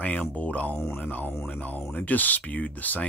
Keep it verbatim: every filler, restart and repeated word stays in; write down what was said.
Rambled on and on and on and just spewed the same.